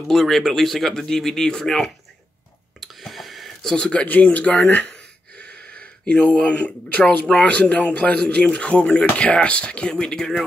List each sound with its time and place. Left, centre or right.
0.1 s speech: centre
2.8 s a sound: centre
3.6 s speech: left